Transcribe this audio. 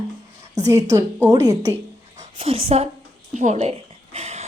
സൈത്തൂൻ ഓടിയെത്തി. ഫർസാൻ മോളെ.